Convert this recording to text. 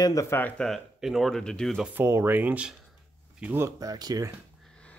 And the fact that in order to do the full range, if you look back here,